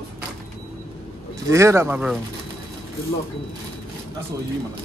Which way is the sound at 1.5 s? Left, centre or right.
Centre.